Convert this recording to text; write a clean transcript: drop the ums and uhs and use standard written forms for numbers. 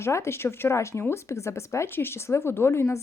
Вважати, що вчорашній успіх забезпечує щасливу долю й на.